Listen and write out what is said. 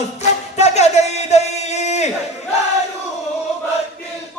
തകതൈതൈ. രൂപത്തിൽ.